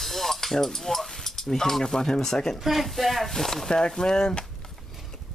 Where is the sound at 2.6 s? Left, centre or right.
Centre.